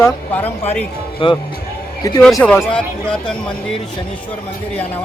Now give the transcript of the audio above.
पारंपरिक हो. किती वर्ष सर्वात पुरातन मंदिर शनीश्वर मंदिर या नावाने.